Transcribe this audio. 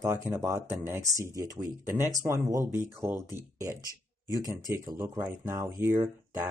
Talking about the next Cydia tweak. The next one will be called the Edge. You can take a look right now here.